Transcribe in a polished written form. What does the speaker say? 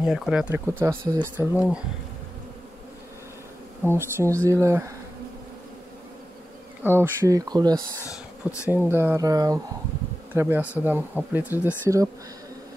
Miercurea trecută, astăzi este luni. Am 5 zile. Au și cules puțin, dar trebuia să dăm 8 litri de sirop.